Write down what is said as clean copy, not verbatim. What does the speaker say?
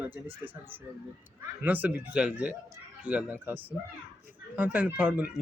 Geleceğini istesen düşünebilirim. Nasıl bir güzeldi? Güzelden kastın. Hanımefendi pardon.